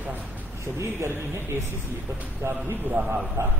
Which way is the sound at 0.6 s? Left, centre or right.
Right.